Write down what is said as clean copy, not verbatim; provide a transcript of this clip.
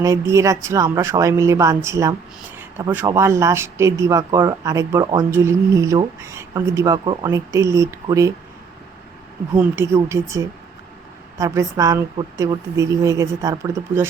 দিয়ে রাখছিল, আমরা সবাই মিলে বানছিলাম। তারপর সবার লাস্টে দিবাকর আরেকবার অঞ্জলি নিল, কারণ কি দিবাকর অনেকটাই লেট করে ঘুম থেকে উঠেছে, তারপরে স্নান করতে করতে দেরি হয়ে গেছে, তারপরে তো পূজা।